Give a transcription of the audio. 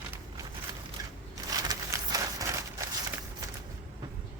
(no speech)